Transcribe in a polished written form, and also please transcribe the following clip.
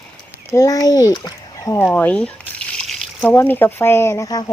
ไร่ หอย เพราะว่ามีกาแฟนะคะ